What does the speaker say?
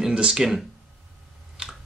In the skin.